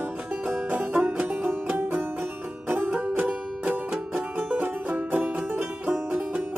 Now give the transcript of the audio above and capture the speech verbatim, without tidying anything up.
(no speech)